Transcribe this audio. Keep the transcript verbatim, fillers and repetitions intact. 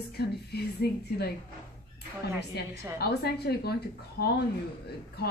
It's confusing to like Oh, yeah, you understand. need to. I was actually going to call you, uh, call.